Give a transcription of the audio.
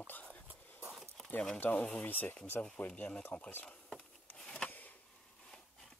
Et en même temps vous vissez, comme ça vous pouvez bien mettre en pression.